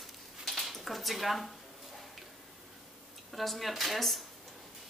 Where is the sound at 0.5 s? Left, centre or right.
Centre.